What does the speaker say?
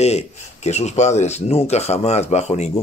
Que sus padres nunca jamás, bajo ningún